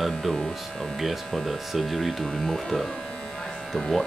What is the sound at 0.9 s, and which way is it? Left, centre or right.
Speech, centre.